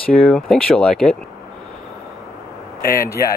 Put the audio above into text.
too. I think she'll like it. And yeah,